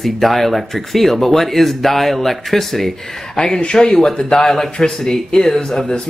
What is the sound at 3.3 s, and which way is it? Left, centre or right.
Speech, centre.